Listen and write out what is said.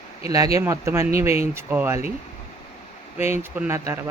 ఇలాగే మొత్తం అన్నీ వేయించుకోవాలి. వేయించుకున్న తర్వాత.